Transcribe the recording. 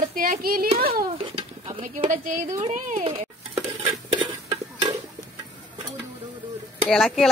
വൃത്തിയാക്കിയില്ലയോ? അമ്മയ്ക്ക് ഇവിടെ ചെയ്തൂടെ? ഇളക്കി.